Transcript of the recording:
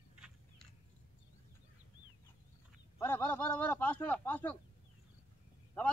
ಬರ ಬರ ಬರ ಬರ, ಫಾಸ್ಟ್ ಹೋಗ, ಫಾಸ್ಟ್ ಹೋಗು.